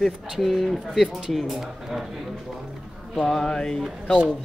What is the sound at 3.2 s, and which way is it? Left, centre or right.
Music, centre.